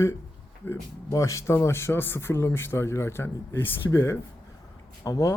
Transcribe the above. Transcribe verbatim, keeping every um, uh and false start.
Baştan aşağı sıfırlamışlar girerken. Eski bir ev ama.